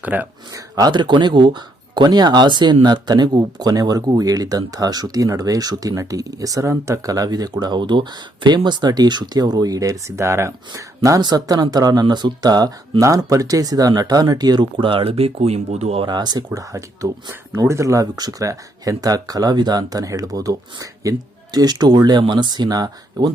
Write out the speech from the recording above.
ಆದರೆ ಕೊನೆಗೂ ಕೊನೆಯ ಆಸೆಯನ್ನ ತನೆಗೂ ಕೊನೆವರೆಗೂ ಹೇಳಿದಂತಹ ಶ್ರುತಿ ನಡುವೆ ಶ್ರುತಿ ನಟಿ, ಹೆಸರಾಂತ ಕಲಾವಿದೆ ಕೂಡ ಹೌದು, ಫೇಮಸ್ ನಟಿ ಶ್ರುತಿ ಅವರು ಈಡೇರಿಸಿದ್ದಾರೆ. ನಾನು ಸತ್ತ ನಂತರ ನನ್ನ ಸುತ್ತ ನಾನು ಪರಿಚಯಿಸಿದ ನಟ ನಟಿಯರು ಕೂಡ ಅಳಬೇಕು ಎಂಬುದು ಅವರ ಆಸೆ ಕೂಡ ಆಗಿತ್ತು. ನೋಡಿದ್ರಲ್ಲ ವೀಕ್ಷಕರೇ, ಎಂಥ ಕಲಾವಿದ ಅಂತಾನೆ ಹೇಳ್ಬೋದು. ಎಷ್ಟು ಒಳ್ಳೆಯ ಮನಸ್ಸಿನ ಒಂದು.